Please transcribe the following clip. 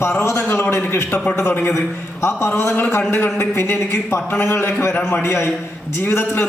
പർവ്വതങ്ങളോട് എനിക്ക് ഇഷ്ടപ്പെട്ടു തുടങ്ങിയത്. ആ പർവ്വതങ്ങൾ കണ്ട് കണ്ട് പിന്നെ എനിക്ക് പട്ടണങ്ങളിലേക്ക് വരാൻ മടിയായി. ജീവിതത്തിൽ.